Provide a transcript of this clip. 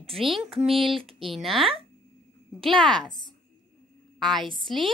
Drink milk in a glass. I sleep.